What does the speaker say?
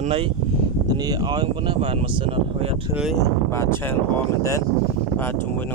នៃធានាឲ្យបងប្អូនណាបាទម៉ាស៊ីនអត់ហុយអត់ធ្វើបាទឆេះល្អមែនតើបាទជាមួយនឹង។